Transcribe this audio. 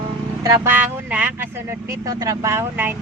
Trabaho na, kasunod nito, trabaho na.